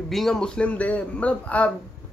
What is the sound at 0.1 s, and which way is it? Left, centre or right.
A man's voice, centre.